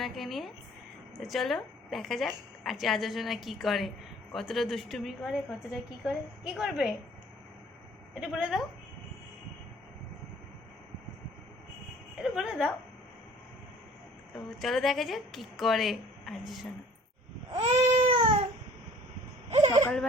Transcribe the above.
সোনাকে নিয়ে। তো চলো দেখা যাক আজকে আর্য সোনা কী করে, কতটা দুষ্টুমি করে, কতটা কি করে, কি করবে এটা বলে দাও, এটা বলে দাও। তো চলো দেখা যাক কি করে আর্য সোনা। সকালবেলা।